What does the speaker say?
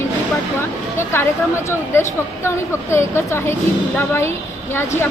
Entry पाठवा. या कार्यक्रमाचा उद्देश फक्त आणि फक्त एकच आहे की भुलाबाई या जी.